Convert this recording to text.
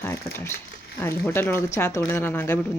Hi ಕೊಟ್ಟಾಳ್ರಿ. ಅಲ್ಲಿ hotel ಒಳಗೆ ಚಹಾ ತೊಗೊಂಡಿದ್ದೆ ನಾನು, ಹಂಗೆ ಬಿಟ್ಟು.